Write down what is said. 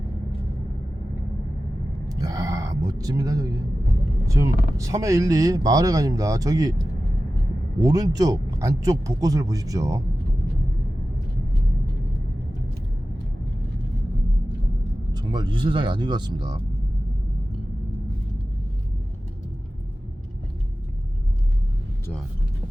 야, 멋집니다. 저기 지금 3회 1, 2 마을회관입니다. 저기 오른쪽 안쪽 벚꽃을 보십시오. 정말 이 세상이 아닌 것 같습니다. 자.